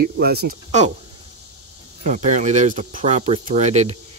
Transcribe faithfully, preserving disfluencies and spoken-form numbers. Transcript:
Lessons. Oh, oh, apparently there's the proper threaded.